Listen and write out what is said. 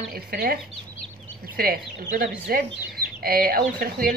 الفراخ البيضة بالذات، أو الفراخ وهي.